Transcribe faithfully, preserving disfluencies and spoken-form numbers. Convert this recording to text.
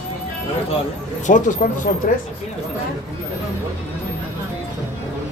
¿Fotos cuántos son? ¿Tres?